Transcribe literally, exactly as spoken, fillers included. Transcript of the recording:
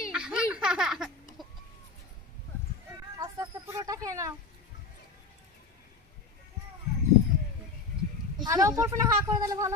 আস্তে আস্তে পুরোটা খেয়ে নাও। আর ওপর হা করে দিলে ভালো।